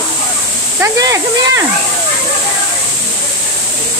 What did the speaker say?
Sanjay, come here.